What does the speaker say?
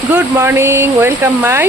Good morning, welcome my